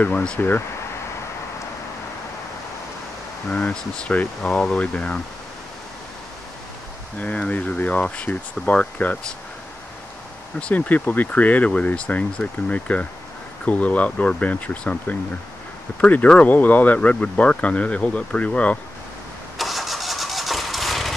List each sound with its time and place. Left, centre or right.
0.4 s speech: left
3.4 s speech: centre
7.2 s speech: left
10.6 s speech: left
19.6 s engine starting: centre